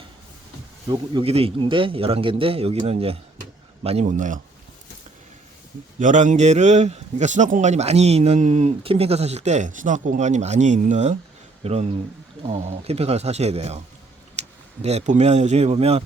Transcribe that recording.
여기도 있는데 11개인데 여기는 이제 많이 못 넣어요. 11개를, 그러니까 수납 공간이 많이 있는 캠핑카 사실 때 수납 공간이 많이 있는 이런 캠핑카를 사셔야 돼요. 근데 보면 요즘에 보면.